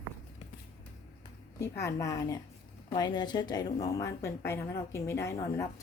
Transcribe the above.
ที่ผ่านมาเนี่ย ไว้เนื้อเชื่อใจลูกน้องมากเกินไปทำให้เรากินไม่ได้นอนไม่หลับ